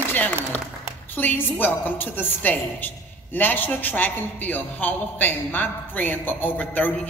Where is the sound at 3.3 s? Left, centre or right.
Left.